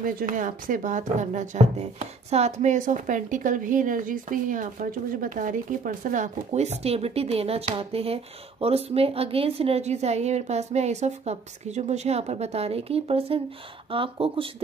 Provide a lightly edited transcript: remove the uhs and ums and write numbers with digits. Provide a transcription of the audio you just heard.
में जो है आपसे बात करना चाहते हैं। साथ में S of pentacle भी एनर्जीज भी है यहाँ पर, जो मुझे बता रही है कि पर्सन आपको कोई स्टेबिलिटी देना चाहते हैं। और उसमें अगेंस्ट एनर्जीज आई है मेरे पास में S of cups की, जो मुझे यहाँ पर बता रही है कि पर्सन आपको कुछ।